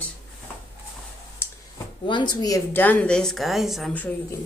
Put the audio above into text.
Once we have done this, guys, I'm sure you can.